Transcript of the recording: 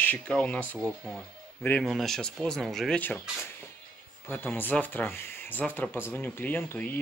Щека у нас лопнула. Время у нас сейчас поздно, уже вечер. Поэтому завтра позвоню клиенту и